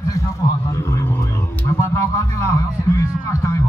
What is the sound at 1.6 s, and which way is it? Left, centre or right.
Speech, left.